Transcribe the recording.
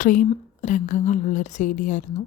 രംഗങ്ങളുള്ളൊരു CD ആയിരുന്നു.